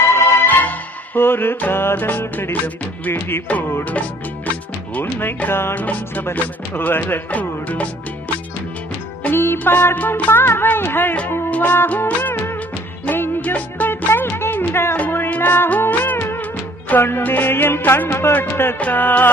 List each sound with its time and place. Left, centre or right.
0.0 s music: left
0.5 s music: left
4.9 s music: left
5.8 s music: left
7.2 s music: left
9.3 s music: left
13.4 s music: left